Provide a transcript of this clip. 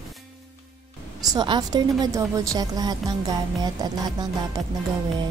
So after na ma-double check lahat ng gamit at lahat ng dapat na gawin,